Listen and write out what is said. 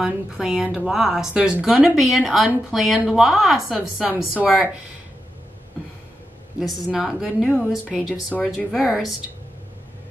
Unplanned loss. There's going to be an unplanned loss of some sort. This is not good news. Page of Swords reversed.